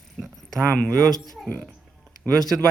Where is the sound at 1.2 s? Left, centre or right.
Centre.